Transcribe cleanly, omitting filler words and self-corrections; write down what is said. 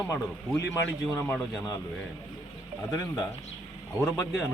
ಮಾಡೋರು, ಕೂಲಿ ಮಾಡಿ ಜೀವನ ಮಾಡೋ ಜನ ಅಲ್ವೇ? ಅದರಿಂದ ಅವರ ಬಗ್ಗೆ.